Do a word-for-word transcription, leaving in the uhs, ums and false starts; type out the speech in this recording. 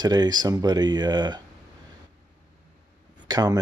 Today somebody uh, commented.